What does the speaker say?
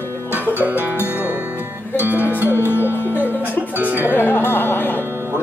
ちょっと違う。